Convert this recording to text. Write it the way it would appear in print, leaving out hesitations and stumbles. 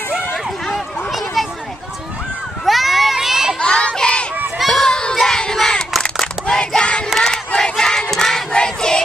Ready? Okay. Boom, dynamite. We're dynamite, we're dynamite, we're.